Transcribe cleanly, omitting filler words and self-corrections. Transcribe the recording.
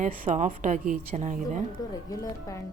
ಸಾಫ್ಟಾಗಿ ಚೆನ್ನಾಗಿದೆ. Regular pant.